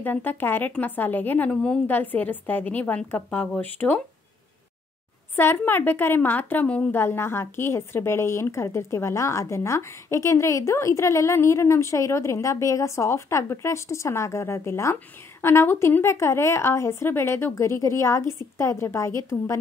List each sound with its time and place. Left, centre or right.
0.0 s a woman's voice: left
1.5 s a woman's voice: centre
1.9 s a woman's voice: left
5.3 s a woman's voice: left
6.9 s a woman's voice: left